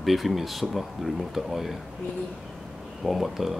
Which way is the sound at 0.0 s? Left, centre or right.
Centre.